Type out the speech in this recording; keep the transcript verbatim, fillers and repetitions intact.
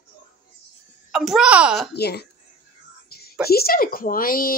Bruh! Yeah. He started crying.